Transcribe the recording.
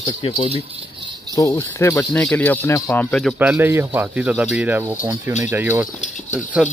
सकती है कोई भी, तो उससे बचने के लिए अपने फार्म पे जो पहले ही हिफाज़ती तदाबीर है वो कौन सी होनी चाहिए। और सर।